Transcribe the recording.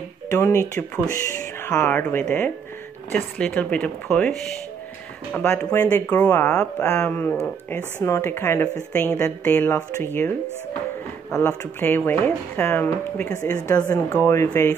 Don't need to push hard with it, just a little bit of push. But when they grow up, it's not a kind of a thing that they love to use, I love to play with, because it doesn't go very